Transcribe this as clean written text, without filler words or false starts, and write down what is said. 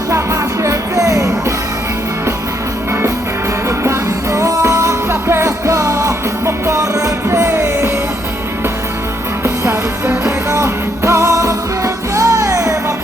마실지 내 복잡해서 못 걸을지. 사비세 내가 걸었을 때.